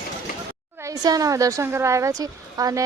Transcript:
Guys, છે ને અમે દર્શન કરવા આવ્યા છીએ અને.